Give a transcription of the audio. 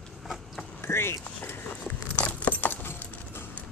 Great.